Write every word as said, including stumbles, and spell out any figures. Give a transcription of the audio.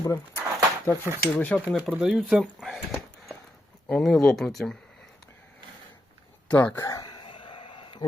Добре. Так що ці лещата не продаються, вони лопнуті. Так.